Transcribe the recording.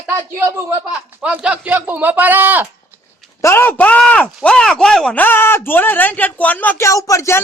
તાર ચિયો બૂમો પા આમ ચોક ચિયો બૂમો પાડા. તારો બા ઓય આગોય વના જોડે રહીને ઠેઠ કોનમાં ક્યાં ઉપર છે.